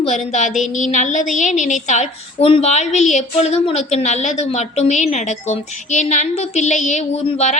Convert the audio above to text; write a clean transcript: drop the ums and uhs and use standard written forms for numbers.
வருந்தாதே. நீ நல்லதையே நினைத்தால் உன் வாழ்வில் எப்பொழுதும் உனக்கு நல்லது மட்டுமே நடக்கும். என் அன்பு பிள்ளையே, உன் வர.